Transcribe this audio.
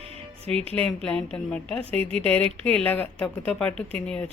Sweet lime plant అనమాట. So ఇది డైరెక్ట్గా ఇలాగ తొక్కతో పాటు తినేయచ్చు.